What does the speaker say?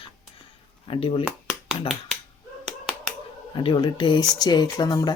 അടിപൊളി കണ്ടോ, അടിപൊളി ടേസ്റ്റി ആയിട്ടുള്ള നമ്മുടെ.